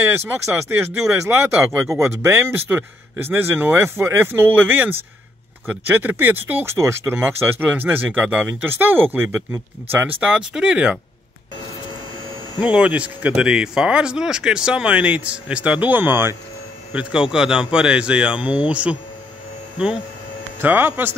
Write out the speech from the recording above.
Maksās tieši divreiz lētāk, vai kaut kāds bembis tur, es nezinu, F01, kad 4-5 tūkstoši tur maksā. Es, protams, nezinu, kādā viņi tur stāvoklī, bet, nu, cenas tādas tur ir, jā. Nu, loģiski, kad arī fāras droši, ka ir samainītas, es tā domāju, pret kaut kādām pareizajām mūsu. Nu, tā.